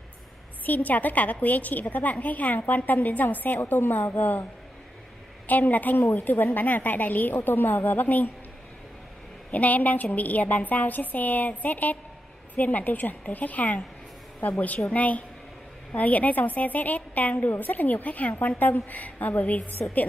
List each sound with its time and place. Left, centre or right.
0.7 s a woman's voice: left
5.5 s a woman's voice: left
9.5 s a woman's voice: left